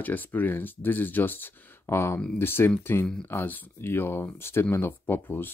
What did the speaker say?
Experience, this is just the same thing as your statement of purpose.